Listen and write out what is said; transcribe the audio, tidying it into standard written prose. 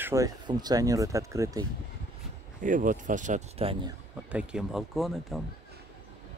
Функционирует открытый. И вот фасад здания. Вот такие балконы там.